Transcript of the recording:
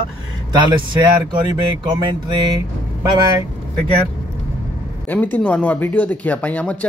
ତାହେଲେ ସେୟାର କରିବେ କମେଣ୍ଟରେ। Bye bye, take care. ଏମିତି ନୂଆ ନୂଆ ଭିଡ଼ିଓ ଦେଖିବା ପାଇଁ ଆମ।